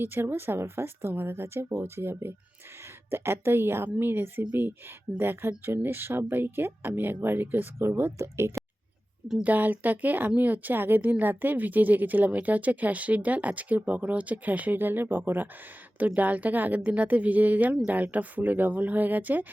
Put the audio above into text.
ছাড়বো সবার ফার্স্ট তোমাদের কাছে পৌঁছে যাবে। তো এত ইয়াম্মি রেসিপি দেখার জন্যে সবাইকে আমি একবার রিকোয়েস্ট করব। তো এটা ডালটাকে আমি হচ্ছে আগের দিন রাতে ভিজিয়ে রেখেছিলাম। এটা হচ্ছে খেসারির ডাল, আজকের পকোড়া হচ্ছে খেসারি ডালের পকোড়া। তো ডালটাকে আগের দিন রাতে ভিজিয়ে রেখেছিলাম, ডালটা ফুলে ডবল হয়ে গেছে।